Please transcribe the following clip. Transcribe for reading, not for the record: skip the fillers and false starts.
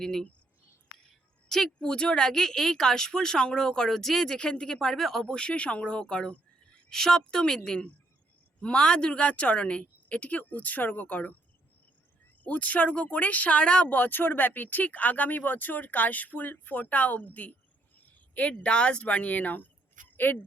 নেই। ঠিক পুজোর আগে এই কাশফুল সংগ্রহ করো, যে যেখান থেকে পারবে অবশ্যই সংগ্রহ করো। সপ্তমীর দিন মা দুর্গার চরণে এটিকে উৎসর্গ করো। উৎসর্গ করে সারা বছর ব্যাপী, ঠিক আগামী বছর কাশফুল ফোটা অবধি এর ডাস্ট বানিয়ে নাও। এর।